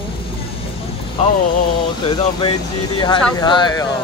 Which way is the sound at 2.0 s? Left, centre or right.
Centre.